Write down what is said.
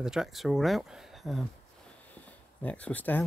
The jacks are all out. The axle stand.